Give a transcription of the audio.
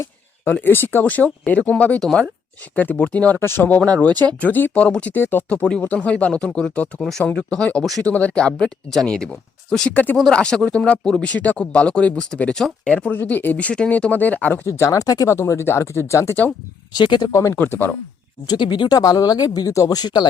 তাহলে এই শিক্ষাবর্ষেও এরকমভাবেই তোমার শিক্ষার্থী ভর্তি নেওয়ার একটা সম্ভাবনা রয়েছে। যদি পরবর্তীতে তথ্য পরিবর্তন হয় বা নতুন করে তথ্য কোনো সংযুক্ত হয়, অবশ্যই তোমাদেরকে আপডেট জানিয়ে দেবো। তো শিক্ষার্থী বন্ধুরা, আশা করি তোমরা পুরো বিষয়টা খুব ভালো করে বুঝতে পেরেছো। এরপরে যদি এই বিষয়টা নিয়ে তোমাদের আরো কিছু জানার থাকে বা তোমরা যদি আরো কিছু জানতে চাও, সেক্ষেত্রে কমেন্ট করতে পারো। যদি ভিডিওটা ভালো লাগে, ভিডিওতে অবশ্যই একটা